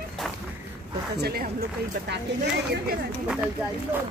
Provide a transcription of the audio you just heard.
पता चले हम लोग कहीं बताते नहीं हैं, ये फेसबुक बदल जाए।